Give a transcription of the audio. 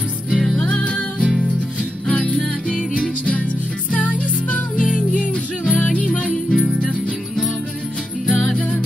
Успела одна перемечтать, стань исполнением желаний моих, так немного надо.